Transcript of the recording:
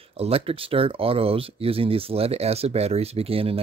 Electric start autos using these lead acid batteries began in